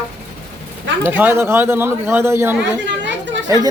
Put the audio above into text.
খাওয়াই দাও, খাওয়াই দাও নানুকে, খাওয়াই দাও। এই যে নানুকে, এই যে।